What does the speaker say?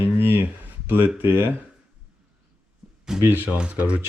Ні плити. Більше вам скажу.